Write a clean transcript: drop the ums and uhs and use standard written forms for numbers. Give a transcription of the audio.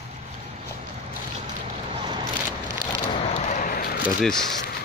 Das ist.